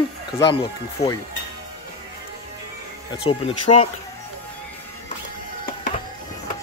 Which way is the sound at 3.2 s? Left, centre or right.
Centre.